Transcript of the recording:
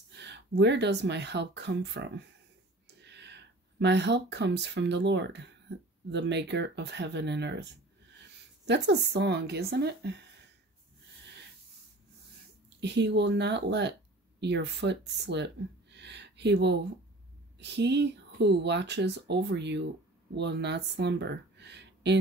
Where does my help come from? My help comes from the Lord, the maker of heaven and earth. That's a song, isn't it? He will not let your foot slip. He who watches over you will not slumber.